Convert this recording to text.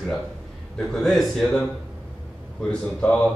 Zgrade. Dakle, VS1, horizontala.